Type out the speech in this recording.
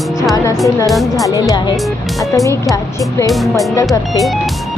छान असे नरम झालेले आहेत. आता मी गॅसची फ्लेम बंद करते.